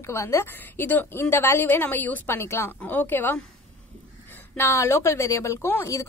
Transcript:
வந்து இது இந்த வேல்யூவே நம்ம யூஸ் பண்ணிக்கலாம். ஓகேவா? நான் லோக்கல் வேரியபிளுக்கும் இதுக்கும்.